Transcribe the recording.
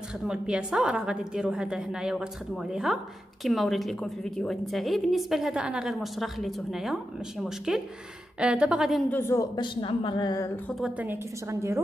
تخدموا البياسه راه غادي ديروا هذا هنايا وغتخدموا عليها كما وريت لكم في الفيديوهات نتاعي. بالنسبة لهذا أنا غير مشترى خليته هنايا ماشي مشكل. دابا غادي ندوزو باش نعمر الخطوة الثانية كيفاش غنديروا.